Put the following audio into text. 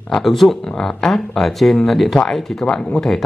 Ứng dụng app ở trên điện thoại thì các bạn cũng có thể.